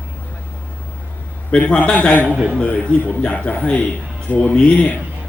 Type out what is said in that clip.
เป็นความตั้งใจของผมเลยที่ผมอยากจะให้โชว์นี้เนี่ย